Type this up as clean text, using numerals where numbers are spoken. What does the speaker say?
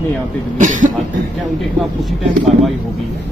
यहाँ पे दिल्ली के साथ क्या उनके खिलाफ उसी टाइम कार्रवाई होगी?